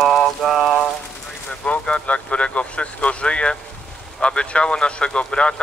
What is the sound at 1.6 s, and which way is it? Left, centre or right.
Speech, left.